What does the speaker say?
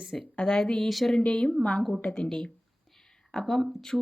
അതായത് ഈശ്വറിന്റെയും മാങ്കൂട്ടത്തിന്റെയും. അപ്പം.